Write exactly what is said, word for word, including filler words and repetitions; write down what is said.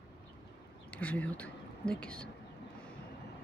Живет, да, кис?